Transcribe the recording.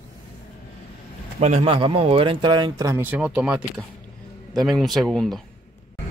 Bueno, es más, vamos a volver a entrar en transmisión automática. Denme un segundo.